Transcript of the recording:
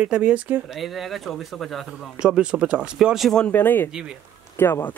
Rate है भैया इसके? प्राइस रहेगा 2450 रुपये। 2450, प्योर शिफॉन पे है ना ये? जी भैया। क्या बात।